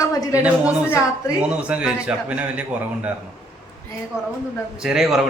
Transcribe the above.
പിന്നെ 3 ദിവസം കഴിച്ചു. അപ്പൊ പിന്നെ വലിയ കുറവുണ്ടായിരുന്നു. കുറവൊന്നും ഉണ്ടായിരുന്നു. ചെറിയ കുറവ്.